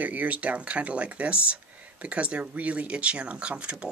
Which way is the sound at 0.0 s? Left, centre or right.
Right.